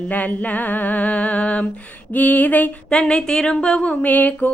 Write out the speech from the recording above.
லலலாம். கீதை தன்னை திரும்பவுமே.